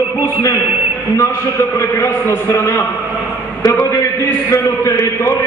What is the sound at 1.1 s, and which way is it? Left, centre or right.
A man's voice, left.